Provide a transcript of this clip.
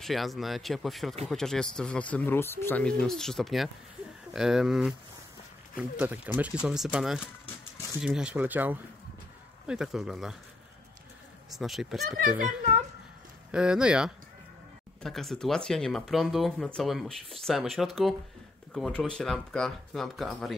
Przyjazne, ciepłe w środku, chociaż jest w nocy mróz, przynajmniej minus 3 stopnie. Tutaj takie kamyczki są wysypane, gdzie Michaś poleciał. No i tak to wygląda z naszej perspektywy. No ja. Taka sytuacja, nie ma prądu w całym ośrodku, tylko włączyła się lampka awaryjna.